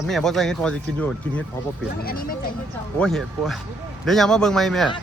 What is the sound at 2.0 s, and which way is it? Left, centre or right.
Speech, left.